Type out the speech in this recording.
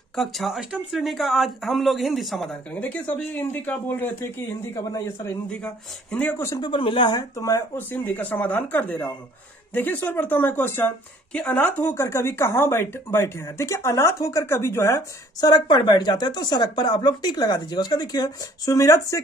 कक्षा अष्टम श्रेणी का आज हम लोग हिंदी समाधान करेंगे। देखिए सभी हिंदी का बोल रहे थे कि हिंदी का बनाइए सर, हिंदी का क्वेश्चन पेपर मिला है तो मैं उस हिंदी का समाधान कर दे रहा हूँ। देखिए सर्वप्रथम है क्वेश्चन कि अनाथ होकर कवि कहाँ बैठे हैं। देखिए अनाथ होकर कवि जो है सड़क पर बैठ जाते हैं, तो सड़क पर आप लोग टिक लगा दीजिएगा। उसका देखिए सुमिरत से।